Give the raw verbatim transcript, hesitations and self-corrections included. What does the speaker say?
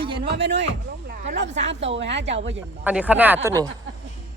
เย็นว่าแม่นุ้ยพัดลมสามตัวนะเจ้าบ่เย็นบ่ อันนี้ขนาดตัวนี้